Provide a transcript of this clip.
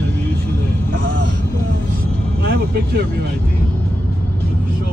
Have you seen the ID? I have a picture of your ID. Show.